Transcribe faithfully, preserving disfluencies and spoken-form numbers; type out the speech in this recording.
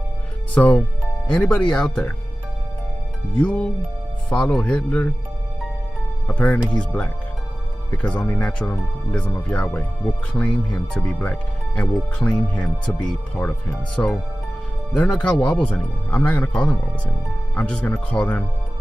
So anybody out there, you follow Hitler, apparently he's black, because only Naturalism of Yahweh will claim him to be black and will claim him to be part of him. So they're not called wobbles anymore. I'm not gonna call them wobbles anymore. I'm just gonna call them